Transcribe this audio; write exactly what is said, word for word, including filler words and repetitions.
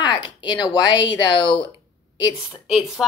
Like, in a way, though, it's, it's like.